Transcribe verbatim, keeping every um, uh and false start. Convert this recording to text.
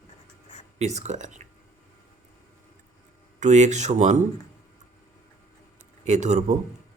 P square. Two x সমান এ ধরব।